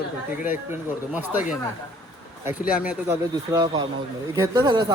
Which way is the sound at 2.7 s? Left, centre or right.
Centre.